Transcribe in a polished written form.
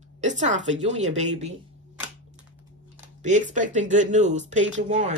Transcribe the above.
It's time for union, baby. Be expecting good news. Page of Wands.